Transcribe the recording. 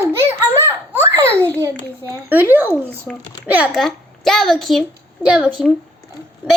Biz ama o öldürüyor bizi. Ölüyor musun? Bir dakika. Gel bakayım. Gel bakayım.